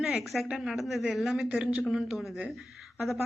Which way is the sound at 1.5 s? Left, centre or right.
Centre.